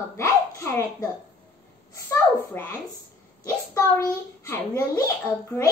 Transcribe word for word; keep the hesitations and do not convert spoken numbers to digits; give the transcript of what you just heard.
A bad character. So friends, this story had really a great.